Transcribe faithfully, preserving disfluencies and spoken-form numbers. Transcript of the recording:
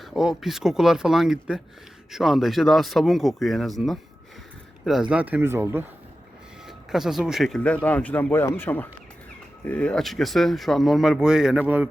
O pis kokular falan gitti. Şu anda işte daha sabun kokuyor en azından. Biraz daha temiz oldu. Kasası bu şekilde. Daha önceden boyanmış ama e, açıkçası şu an normal boya yerine buna bir